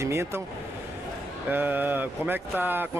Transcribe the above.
Badminton. Como é que está?